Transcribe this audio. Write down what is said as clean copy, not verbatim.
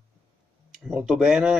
Molto bene.